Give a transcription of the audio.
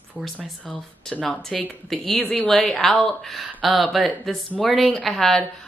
Force myself to not take the easy way out. But this morning I had